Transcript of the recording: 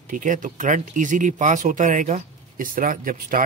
ठीक है, तो करंट इजीली पास होता रहेगा इस तरह जब स्टार्ट।